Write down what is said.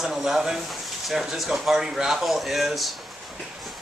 2011 San Francisco Party Raffle is.